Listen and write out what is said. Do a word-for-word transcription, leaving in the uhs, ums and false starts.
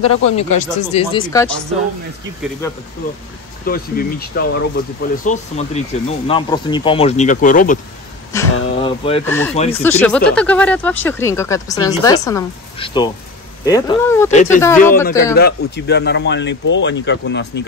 Дорогой, мне кажется, здесь. Здесь качество. Огромная скидка, ребята, кто, кто себе мечтал о роботе-пылесос, смотрите, ну, нам просто не поможет никакой робот. А, поэтому смотрите. Слушай, вот это, говорят, вообще хрень какая-то по сравнению с Дайсоном. Что? Это? Ну, вот это эти, да, роботы. сделано, Когда у тебя нормальный пол, а не как у нас, не